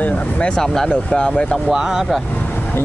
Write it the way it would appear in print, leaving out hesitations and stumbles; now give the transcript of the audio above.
Mé sông đã được bê tông hóa hết rồi.